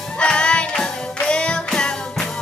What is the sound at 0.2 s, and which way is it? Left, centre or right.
Music, left.